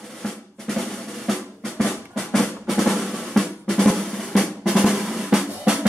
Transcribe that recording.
(no speech)